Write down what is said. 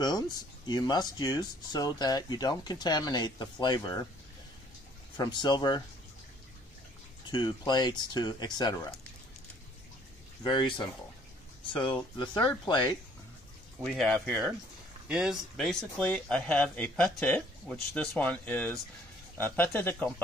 Spoons you must use so that you don't contaminate the flavor from silver to plates to etc. Very simple. So the third plate we have here is basically I have a pâté, which this one is pâté de campagne.